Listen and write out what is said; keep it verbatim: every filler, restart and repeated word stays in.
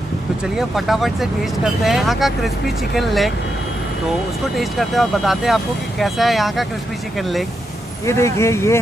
तो चलिए फटाफट से टेस्ट करते हैं यहाँ का crispy chicken leg. तो उसको टेस्ट करते हैं और बताते हैं आपको कि कैसा है यहाँ का crispy chicken leg. ये देखिए, ये।